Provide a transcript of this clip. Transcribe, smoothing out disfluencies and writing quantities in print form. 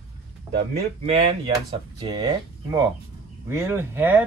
The milkman ian subject mo, will have.